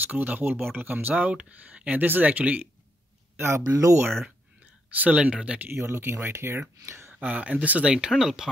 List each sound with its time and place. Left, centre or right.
0.0 s speech: right
1.1 s speech: centre
3.3 s speech: right
4.9 s speech: right
5.7 s speech: right
7.2 s speech: right
7.8 s speech: centre